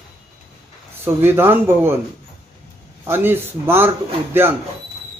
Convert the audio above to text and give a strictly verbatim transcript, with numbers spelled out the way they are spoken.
संविधान भवन आणि स्मार्ट उद्यान.